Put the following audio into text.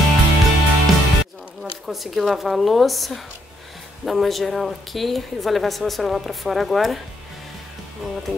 Ó, consegui lavar a louça, dar uma geral aqui. E vou levar essa vassoura lá pra fora agora. Ó, tem